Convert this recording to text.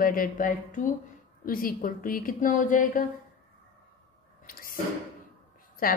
Divided by 2 is equal to ये कितना हो जाएगा?